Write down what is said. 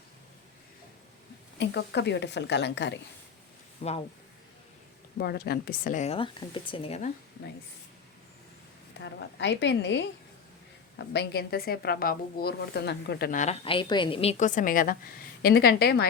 ఇంకొక beautiful Kalamkari. Wow, border కనిపిస్తలేదు కదా, కనిపించింది కదా, నైస్. తర్వాత అయిపోయింది. అబ్బా, ఇంకెంతసేపు రా బాబు, బోర్ కొడుతుంది అనుకుంటున్నారా? అయిపోయింది, మీకోసమే కదా. ఎందుకంటే మా